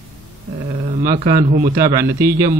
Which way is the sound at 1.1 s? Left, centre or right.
Centre.